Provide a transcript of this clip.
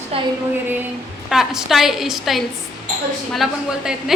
Style वगैरे, styles मला पण बोलता येत नाही.